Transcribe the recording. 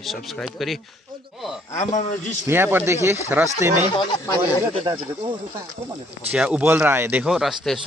Subscribe करिए। यहाँ पर देखिए, रास्ते में चिया उबल रहा है, देखो रास्ते।